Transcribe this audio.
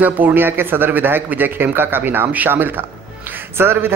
पूर्णिया के सदर विधायक विजय खेमका का भी नाम शामिल था। सदर विधायक।